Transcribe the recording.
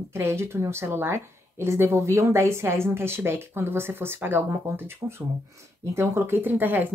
Crédito em um celular, eles devolviam R$ 10 em cashback quando você fosse pagar alguma conta de consumo. Então, eu coloquei R$ 30.